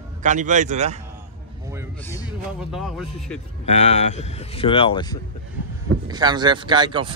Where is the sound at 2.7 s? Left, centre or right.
Centre.